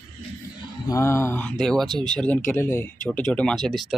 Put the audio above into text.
हा, देवाचं विसर्जन केलेलं आहे. छोटे छोटे मासे दिसतात.